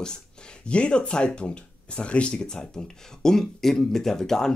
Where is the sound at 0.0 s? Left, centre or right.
Left.